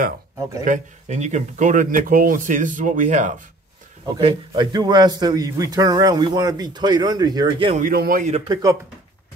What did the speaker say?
Now. Okay. And you can go to Nicole and see this is what we have. Okay. I do ask that we turn around. We want to be tight under here. Again, we don't want you to pick up.